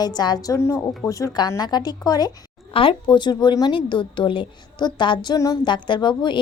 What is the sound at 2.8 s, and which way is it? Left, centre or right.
A woman's voice, left.